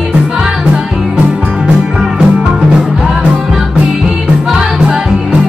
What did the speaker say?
Defiled by you. I will not be defiled by you.